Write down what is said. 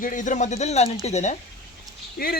ಇದರ ಮಧ್ಯದಲ್ಲಿ ನಾನು ಇಟ್ಟಿದ್ದೇನೆ. ಈ.